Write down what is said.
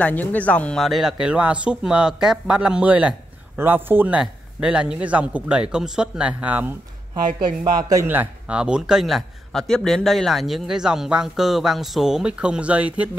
Là những cái dòng, đây là cái loa sub kép bass 50 này, loa full này, đây là những cái dòng cục đẩy công suất này, 2 kênh, 3 kênh này, 4 kênh này. Tiếp đến đây là những cái dòng vang cơ, vang số, mic không dây, thiết bị.